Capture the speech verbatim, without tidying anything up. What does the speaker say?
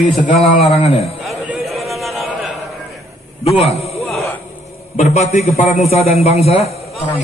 Segala larangannya. Dua, berbakti kepada nusa dan bangsa.